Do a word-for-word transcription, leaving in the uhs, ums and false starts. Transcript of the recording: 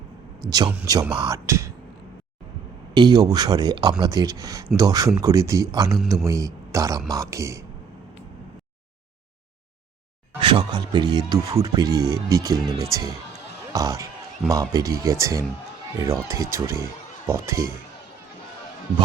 জমজমাট। এই অবসরে আপনাদের দর্শন করে দিই আনন্দময়ী তারা মাকে। সকাল পেরিয়ে দুপুর পেরিয়ে বিকেল নেমেছে, আর মা বেরিয়ে গেছেন রথে চড়ে পথে।